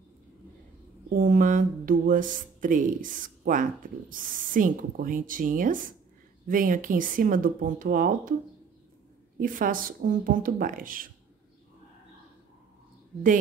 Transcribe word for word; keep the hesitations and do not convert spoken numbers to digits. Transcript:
Uma, duas, três, quatro, cinco correntinhas. Venho aqui em cima do ponto alto e faço um ponto baixo.